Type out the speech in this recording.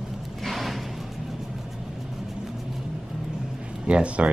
Yeah, sorry.